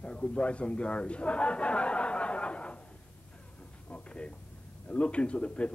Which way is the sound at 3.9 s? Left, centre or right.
Left.